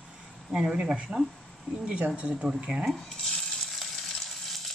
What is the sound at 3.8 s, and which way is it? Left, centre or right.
Frying, centre.